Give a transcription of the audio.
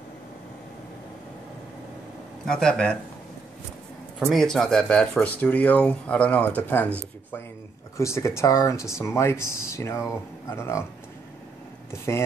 Not that bad. For me, it's not that bad. For a studio, I don't know, it depends. If you're playing acoustic guitar into some mics, you know, I don't know. The fan.